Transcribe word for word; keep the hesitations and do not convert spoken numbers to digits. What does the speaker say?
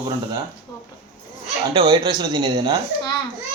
Super ఉంటుందా? Super. అంటే white రైస్లో తినేదేనా? ఆ.